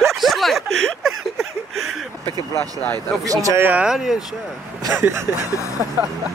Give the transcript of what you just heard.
Peaky Blinders. انت يا هاني ان شاء.